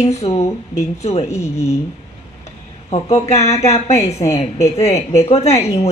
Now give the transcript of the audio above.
思民主的意义，予国家佮百姓袂阁再因为。